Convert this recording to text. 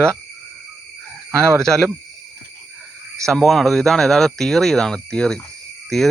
അങ്ങനെ പറിച്ചാലും സംഭവം നടക്കും. ഇതാണ് യഥാർത്ഥ തിയറി. ഇതാണ് തിയറി.